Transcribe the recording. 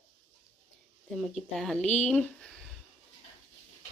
Temos aqui tá ali.